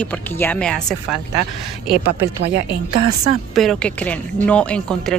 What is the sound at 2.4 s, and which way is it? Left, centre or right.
Speech, right.